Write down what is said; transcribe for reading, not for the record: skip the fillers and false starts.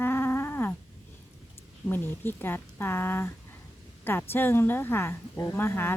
มื้อนี้พี่กัดปลากาบเชิงเด้อค่ะ โอมาหา